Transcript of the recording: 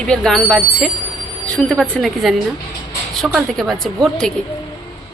শিবের গান বাজছে, শুনতে পাচ্ছেন নাকি জানি না, সকাল থেকে বাজছে, ভোর থেকে।